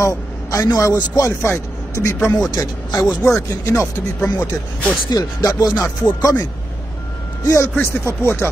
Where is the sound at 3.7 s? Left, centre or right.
Left.